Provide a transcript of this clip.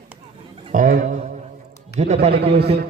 और जुन्नापानी की ओर से।